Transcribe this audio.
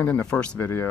In the first video.